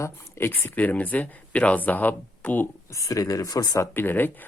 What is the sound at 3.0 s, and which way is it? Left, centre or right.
Speech, left.